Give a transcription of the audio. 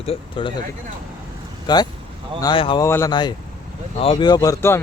थोड्यासाठी. काय नाही, हवावाला नाही, हवा बिवा भरतो आम्ही.